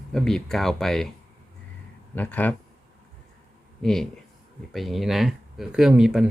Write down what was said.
ก็บีบกาวไป นะครับ นี่บีบไปอย่างนี้นะเครื่องมีปัญ